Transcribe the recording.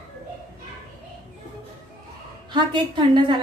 हा केक थंड झाला.